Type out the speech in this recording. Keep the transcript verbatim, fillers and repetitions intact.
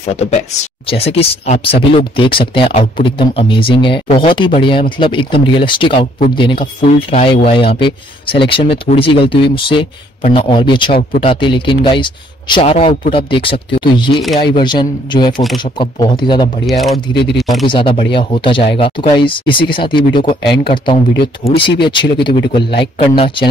For the best. जैसे कि आप सभी लोग देख सकते हैं आउटपुट एकदम अमेजिंग है, बहुत ही बढ़िया है, मतलब एकदम रियलिस्टिक आउटपुट देने का फुल ट्राई हुआ है। यहाँ पे सिलेक्शन में थोड़ी सी गलती हुई मुझसे, वरना और भी अच्छा आउटपुट आते, लेकिन गाइस चारों आउटपुट आप देख सकते हो। तो ये ए आई वर्जन जो है फोटोशॉप का बहुत ही ज़्यादा बढ़िया है और धीरे धीरे और भी ज़्यादा बढ़िया होता जाएगा। तो गाइस इसी के साथ ये वीडियो को एंड करता हूँ। वीडियो थोड़ी सी भी अच्छी लगी तो वीडियो को लाइक करना, चैनल।